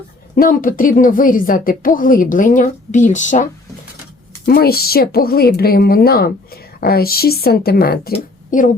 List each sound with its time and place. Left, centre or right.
0.3 s a woman's voice: left